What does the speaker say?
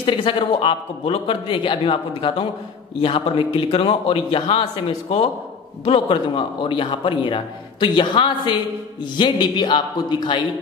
इस तरीके से अगर वो आपको ब्लॉक कर दे, अभी मैं आपको दिखाता हूँ, यहाँ पर मैं क्लिक करूंगा और यहाँ से मैं इसको ब्लॉक कर दूंगा और यहाँ पर ये रहा, तो यहाँ से ये डीपी आपको दिखाई।